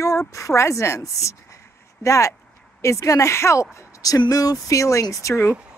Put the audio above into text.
Your presence that is going to help to move feelings through.